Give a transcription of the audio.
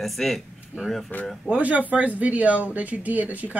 That's it. For real, for real. What was your first video that you did that you kind